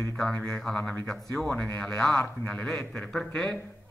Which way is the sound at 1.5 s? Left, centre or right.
Left.